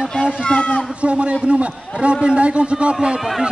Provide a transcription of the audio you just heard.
Valse start, laten we het zo maar even noemen. Robin Dijk, onze koploper. Die